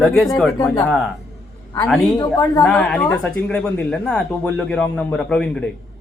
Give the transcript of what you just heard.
लगेच कट म्हणजे हा. आणि जो कट झाला नाही, आणि त्या सचिनकडे पण दिलं ना, तो बोललो की रॉंग नंबर प्रवीणकडे.